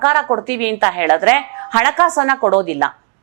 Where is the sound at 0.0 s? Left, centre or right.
Right.